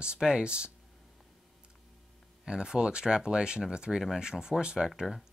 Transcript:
Space and the full extrapolation of a three-dimensional force vector.